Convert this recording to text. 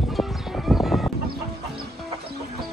(no speech)